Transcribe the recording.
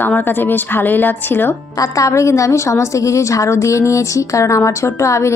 আমার কাছে বেশ ভালোই লাগছিল। আর তারপরে কিন্তু আমি সমস্ত কিছু ঝাড়ু দিয়ে নিয়েছি, কারণ আমার ছোট্ট আবির।